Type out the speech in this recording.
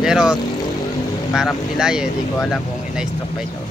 Pero parang pilay eh, di ko alam kung ina-stroke ba ito.